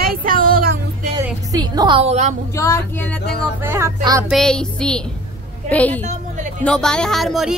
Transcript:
Se ahogan ustedes. Sí, nos ahogamos. Yo a quien le tengo fe es a Pei. A Pei, sí. Pei. Nos va a dejar morir.